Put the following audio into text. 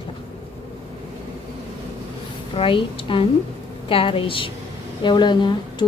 Freight and carriage எவ்வளோங்க?